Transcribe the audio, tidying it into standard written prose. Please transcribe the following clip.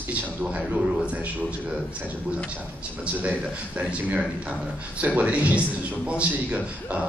一成多还弱弱在说这个财政部长下台什么之类的，但已经没有人理他们了。所以我的意思是说，光是一个。